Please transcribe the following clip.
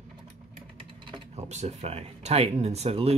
Helps if I tighten instead of